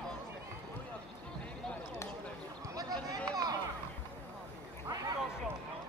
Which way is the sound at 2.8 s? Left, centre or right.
Right.